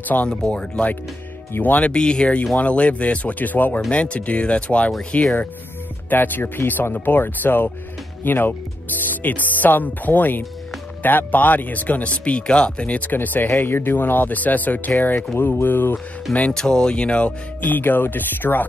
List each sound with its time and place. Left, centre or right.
0.4 s speech: left
1.6 s speech: left
1.9 s speech: centre; by 3.8 s left
3.9 s speech: left
15.3 s music: left
16.5 s speech: centre
17.6 s speech: left